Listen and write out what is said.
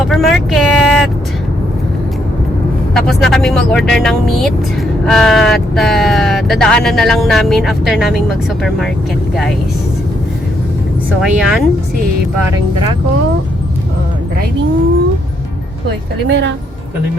Supermarket. Tapos na kami mag-order ng meat. At dadaanan na lang namin after naming mag-supermarket, guys. So, ayan, si parang Draco driving. Hoy, kalimera.